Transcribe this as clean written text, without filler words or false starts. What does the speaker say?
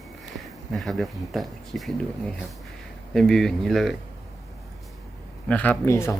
นะครับ เดี๋ยวผมแตะคลิปให้ดูนี่ครับ เป็นวิวอย่างนี้เลย นะครับ มีสอง